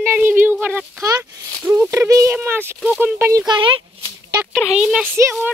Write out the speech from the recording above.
Review कर रखा। Router भी ये मास्को कंपनी का है, ट्रैक्टर है मैसी। और।